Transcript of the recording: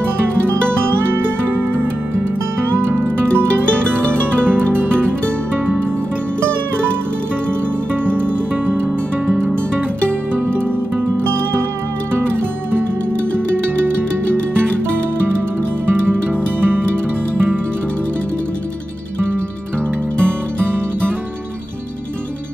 (no speech)